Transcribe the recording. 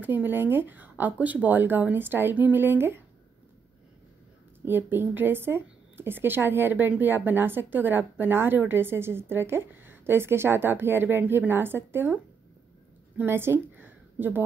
भी मिलेंगे और कुछ ball gown style भी मिलेंगे। ये पिंक ड्रेस है, इसके साथ हेयर बैंड भी आप बना सकते हो। अगर आप बना रहे हो ड्रेसेस इस तरह के तो इसके साथ आप हेयर बैंड भी बना सकते हो मैचिंग, जो।